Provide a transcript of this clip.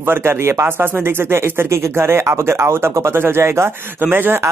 Work कर रही है। पास पास में देख सकते हैं इस तरीके के घर है, आप अगर आओ तो आपको पता चल जाएगा। तो मैं जो है।